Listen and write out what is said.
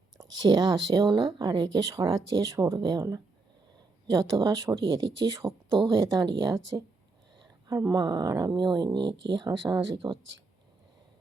সে আসেও না, আর একে সরাচ্ছি এ সরবেও না। যতবার সরিয়ে দিচ্ছি শক্ত হয়ে দাঁড়িয়ে আছে। আর মা আর আমি ওই নিয়ে কি হাসাহাসি করছি।